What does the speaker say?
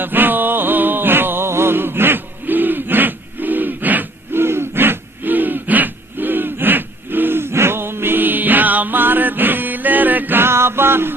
ফুল। তুমি আমার দিলের কাবা।